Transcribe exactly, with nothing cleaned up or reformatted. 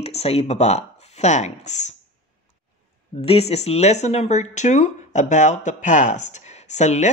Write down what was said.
Sa ibaba. Thanks. This is lesson number two about the past. Sa